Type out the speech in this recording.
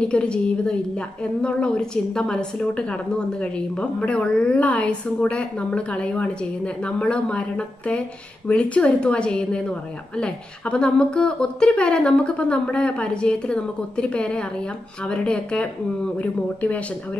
എനിക്കൊരു ജീവിതം ഇല്ല എന്നുള്ള ഒരു ചിന്ത മനസ്സിലോട്ട് കടന്നു വന്നു കഴിയുമ്പോൾ നമ്മുടെ ഉള്ള ആയുസ്സും കൂടെ നമ്മൾ കളയുവാണ് ചെയ്യുന്നത്. നമ്മൾ മരണത്തെ വിളിച്ചു വരുത്തുക ചെയ്യുന്നതെന്ന് പറയാം, അല്ലേ? അപ്പം നമുക്ക് ഒത്തിരി പേരെ, നമുക്കിപ്പം നമ്മുടെ പരിചയത്തിൽ നമുക്ക് ഒത്തിരി പേരെ അറിയാം. അവരുടെയൊക്കെ ഒരു മോട്ടിവേഷൻ, അവർ